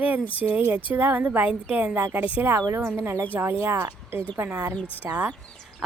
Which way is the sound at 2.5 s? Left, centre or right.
Right.